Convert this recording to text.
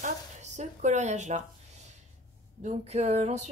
Hop, ce coloriage-là. Donc j'en suis